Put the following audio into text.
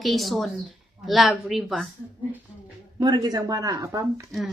Quezon. Love River. Mo ra gid ang bana apam.